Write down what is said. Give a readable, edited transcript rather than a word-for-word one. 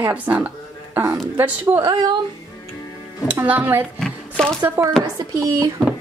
I have some vegetable oil along with salsa for a recipe.